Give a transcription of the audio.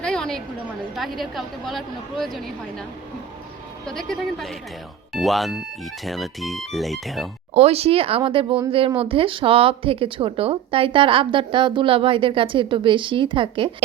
অনেকগুলো মানুষ, বাহিরের কাউকে বলার কোনো প্রয়োজনই হয় না। তো দেখতে থাকেন, পাশে থাকেন। One eternity later. Oishi আমাদের বোনদের মধ্যে সব থেকে ছোট, তাই তার আবদারটা দুলাভাইদের কাছে একটু বেশিই থাকে।